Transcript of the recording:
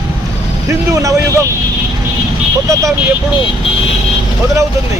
హిందూ నవయుగం కొత్త తరం ఎప్పుడు మొదలవుతుంది?